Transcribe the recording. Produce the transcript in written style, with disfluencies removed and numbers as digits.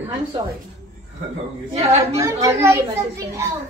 I'm sorry. Yeah, I mean, I want to write something else.